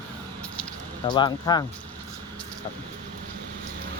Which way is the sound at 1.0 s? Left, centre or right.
Centre.